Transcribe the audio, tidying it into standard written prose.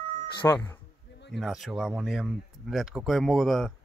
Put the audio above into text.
Стварно. Иначе, овамо ние ретко кој мога да.